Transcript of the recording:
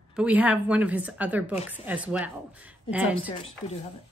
But we have one of his other books as well. It's upstairs. We do have it.